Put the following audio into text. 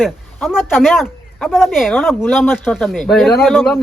આમાં તમે આ બધા બહેરોના ગુલામ જ છો તમે. બૈરાના ગુલામ.